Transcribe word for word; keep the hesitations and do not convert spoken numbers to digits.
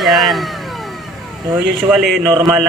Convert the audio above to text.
Yan. So usually normal.